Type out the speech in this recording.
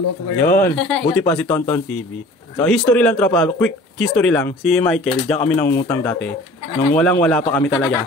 Ayun. Buti pa si Tonton TV. So history lang tropa, quick history lang. Si Michael, diyan kami nangungutang dati. Nung walang-wala pa kami talaga.